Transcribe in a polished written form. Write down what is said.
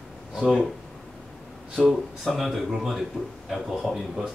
So sometimes the groomer, they put alcohol in because.